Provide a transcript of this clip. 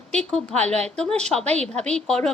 খুব ভালো হয়। তোমরা সবাই এভাবেই করো।